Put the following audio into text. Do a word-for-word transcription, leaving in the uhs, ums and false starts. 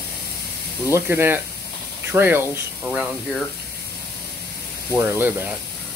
We're looking at trails around here where I live at.